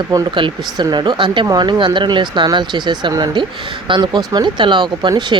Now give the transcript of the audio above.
పండు కల్పిస్తున్నాడు. అంటే మార్నింగ్ అందరం లేచి స్నానాలు చేసేసామండి, అందుకోసమని తలా ఒక పని.